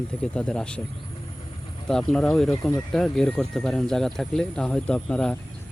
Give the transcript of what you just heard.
থেকে তাদের আসে। তো আপনারাও এরকম একটা গের করতে পারেন জায়গা থাকলে, না হয়তো আপনারা।